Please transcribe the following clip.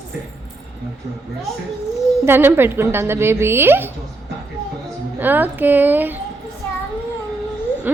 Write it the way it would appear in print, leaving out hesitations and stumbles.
దండం పెట్టుకుంటుందా baby? Okay.